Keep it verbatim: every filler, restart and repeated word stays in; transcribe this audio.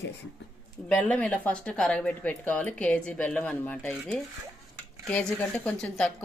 బెల్లం ఇలా ఫస్ట్ కరగబెట్టి పెట్టుకోవాలి. కేజీ బెల్లం అనమాట ఇది. కేజీ కంటే కొంచెం తక్కువ.